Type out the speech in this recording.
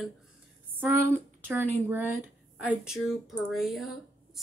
From Turning Red, I drew Paria.